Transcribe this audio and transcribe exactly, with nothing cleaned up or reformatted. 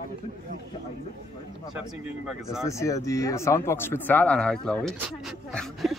Ich hab's Ihnen gegenüber gesagt. Das ist hier die Soundbox Spezialeinheit, glaube ich.